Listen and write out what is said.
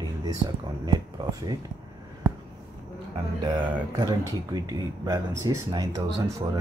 In this account net profit, and current equity balance is 9,400.